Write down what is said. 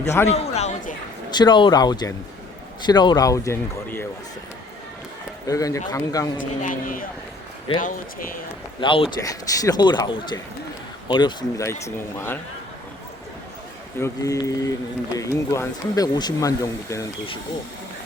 이게 하리 라오제. 치라오 라오젠 거리에 왔어요. 여기가 이제 관광 아니에요. 예? 라오제예요. 라오제, 치라오 라오제. 어렵습니다, 이 중국말. 여기 이제 인구 한 350만 정도 되는 도시고.